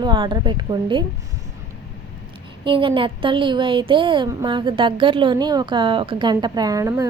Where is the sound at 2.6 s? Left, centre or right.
Right.